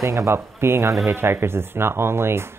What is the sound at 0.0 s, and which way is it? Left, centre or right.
Speech, right.